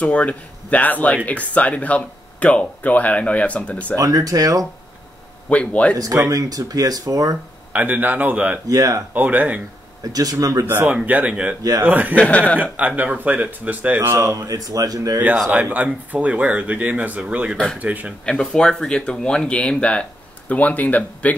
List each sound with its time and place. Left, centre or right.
0.0 s speech: centre
4.0 s speech: right
5.5 s speech: centre
6.3 s speech: right
7.7 s speech: right
8.6 s speech: right
9.1 s speech: right
10.0 s speech: right
10.6 s speech: right
12.2 s speech: centre
12.7 s speech: centre
14.1 s speech: right
15.7 s speech: centre
18.2 s speech: centre